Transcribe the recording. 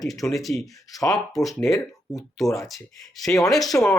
শুনেছি সব প্রশ্নের উত্তর আছে। সে অনেক সময়।